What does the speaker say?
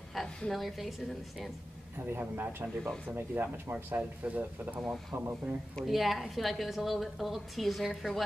have familiar faces in the stands. Have you have a match under your belt? Does that make you that much more excited for the home opener for you? Yeah, I feel like it was a little teaser for what